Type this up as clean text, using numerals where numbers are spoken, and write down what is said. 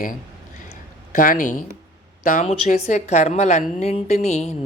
కానీ తాము చేసే కర్మలన్నింటినీ.